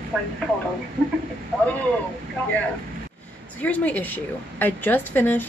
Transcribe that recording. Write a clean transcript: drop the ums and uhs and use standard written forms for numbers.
Like photos. Oh, yeah. So here's my issue. I just finished